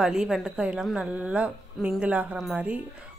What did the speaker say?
வெண்டைக்காய் எல்லாம் நல்லா மிங்கிள் ஆகிற மாதிரி.